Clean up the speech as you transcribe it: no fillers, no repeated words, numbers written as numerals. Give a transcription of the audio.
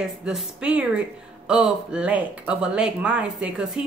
The spirit of lack, of a lack mindset, because he